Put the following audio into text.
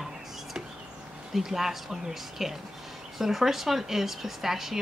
They last on your skin. So the first one is Pistachio.